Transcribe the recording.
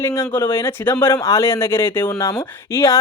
లింగం కొలువైన చిదంబరం ఆలయం దగ్గర అయితే ఉన్నాము. ఈ